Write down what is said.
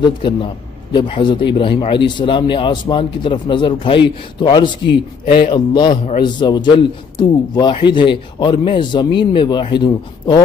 करना। जब हज़रत इब्राहीम अलैहिस्सलाम ने आसमान की तरफ नज़र उठाई तो अर्ज़ की, ए अल्लाह अज़्ज़ा वजल, तू वाहिद है और मैं ज़मीन में वाहिद हूँ।